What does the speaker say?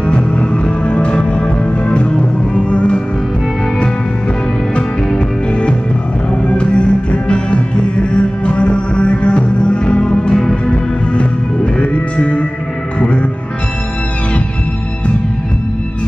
No more. I only get back in what I got out way too quick.